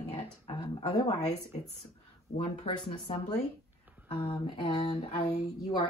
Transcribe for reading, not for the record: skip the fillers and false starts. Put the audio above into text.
It. Otherwise, it's one person assembly, and you are